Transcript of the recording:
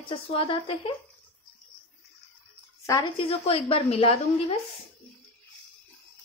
अच्छा स्वाद आते हैं। सारी चीजों को एक बार मिला दूंगी बस।